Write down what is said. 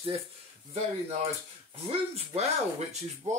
Stiff, very nice. Grooms well, which is why.